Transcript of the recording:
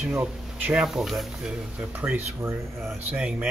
Chapel that the priests were saying.